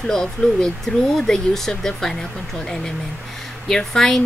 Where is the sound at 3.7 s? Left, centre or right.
Centre.